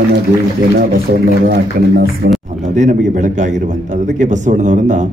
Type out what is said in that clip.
ಜಯಂತಿಯನ್ನ ಬಸವಣ್ಣನವರ ಅಕ್ಕನನ್ನ ಸ್ಮರಣ, ಅದೇ ನಮಗೆ ಬೆಳಕಾಗಿರುವಂಥದ್ದು. ಅದಕ್ಕೆ ಬಸವಣ್ಣನವರನ್ನ.